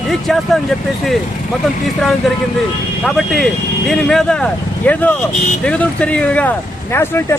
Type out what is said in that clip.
Leak చేస్తానని చెప్పేసి మొత్తం తీసుకురావడం జరిగింది. కాబట్టి దీని మీద ఏదో దిగదుడుపు చర్యగా నేషనల్.